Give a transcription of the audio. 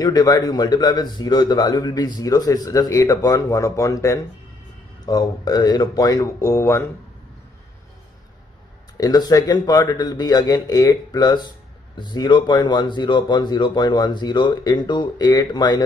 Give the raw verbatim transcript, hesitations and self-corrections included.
You divide, you multiply with zero, the value will be zero, so it's just eight upon one upon ten, uh, uh, you know, zero point oh one. In the second part, it will be again eight plus zero point one zero upon zero point one zero into eight minus.